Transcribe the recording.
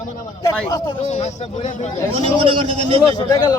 ভাই 1600 টাকা।